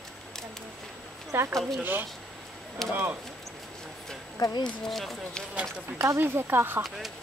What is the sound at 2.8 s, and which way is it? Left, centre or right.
Speech, centre.